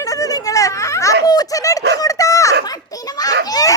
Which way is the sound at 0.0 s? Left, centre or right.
Left.